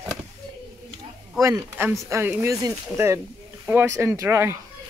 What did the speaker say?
When I'm using the wash and dry.